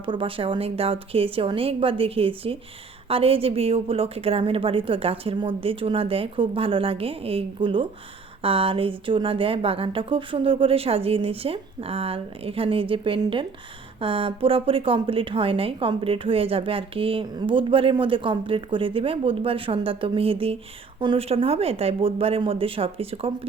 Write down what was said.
আপুর বাসায় অনেক দাওয়াত খেয়েছি, অনেকবার দেখিয়েছি। আর এই যে বিয়ে উপলক্ষে গ্রামের বাড়ি তো গাছের মধ্যে চুনা দেয়, খুব ভালো লাগে এইগুলো। আর এই যে চুনা দেয়, বাগানটা খুব সুন্দর করে সাজিয়ে নিছে। আর এখানে এই যে প্যান্ডেল পুরোপুরি কমপ্লিট হয় নাই, কমপ্লিট হয়ে যাবে আর কি, বুধবারের মধ্যে কমপ্লিট করে দিবে। বুধবার সন্ধ্যা তো মেহেদি অনুষ্ঠান হবে, তাই বুধবারের মধ্যে সব কিছু কমপ্লিট।